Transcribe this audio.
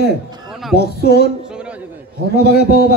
Box-un hono bage Bhogoban.